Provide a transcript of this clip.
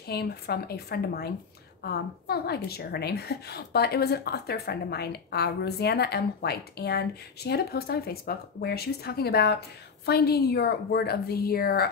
Came from a friend of mine. Well, I can share her name, but it was an author friend of mine, Roseanna M. White, and she had a post on Facebook where she was talking about finding your word of the year.